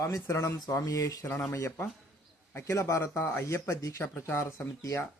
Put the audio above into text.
ಸ್ವಾಮಿ ಶರಣಂ, ಸ್ವಾಮಿಯೇ ಶರಣಮಯ್ಯಪ್ಪ. ಅಖಿಲ ಭಾರತ ಅಯ್ಯಪ್ಪ ದೀಕ್ಷಾ ಪ್ರಚಾರ ಸಮಿತಿಯ.